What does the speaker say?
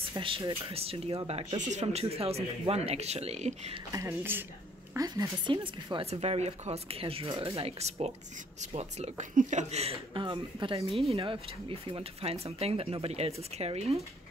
Special Christian Dior bag. This is from 2001 actually, and I've never seen this before. It's a very, of course, casual, like sports look. But I mean, you know, if you want to find something that nobody else is carrying,